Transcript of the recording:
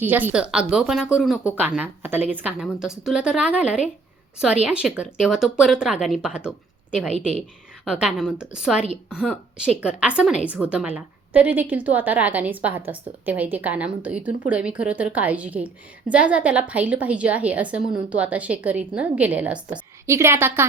जास्त आगाऊपणा करू नको कान्हा. आता लगेच कान्हा म्हणतो असतो, तुला तर राग आला रे, सॉरी हा शेखर. तेव्हा तो परत रागाने पाहतो. तेव्हा इथे कान्हा म्हणतो, सॉरी हं शेखर असं म्हणायचं होतं मला. तरी देखील तो आता रागानेच पाहत असतो. तेव्हा इथे कान्हा म्हणतो, इथून पुढे मी खरं तर काळजी घेईल, जा जा, त्याला फाईल पाहिजे आहे असं म्हणून तो आता शेखर इथनं गेलेला असतो. इकडे आता.